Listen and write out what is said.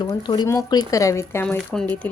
थोडी मोकळी करावी, त्यामुळे कुंडीतील.